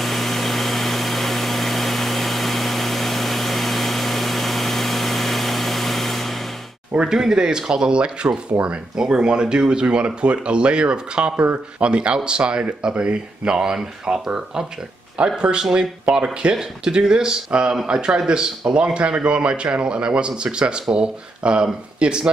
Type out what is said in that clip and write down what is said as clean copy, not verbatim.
What we're doing today is called electroforming. What we want to do is we want to put a layer of copper on the outside of a non-copper object. I personally bought a kit to do this. I tried this a long time ago on my channel and I wasn't successful. It's